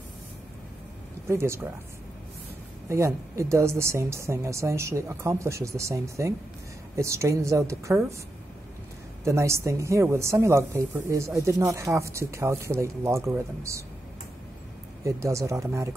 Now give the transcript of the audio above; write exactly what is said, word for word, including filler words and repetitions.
The previous graph. Again, it does the same thing, essentially accomplishes the same thing. It straightens out the curve. The nice thing here with semilog paper is I did not have to calculate logarithms. It does it automatically.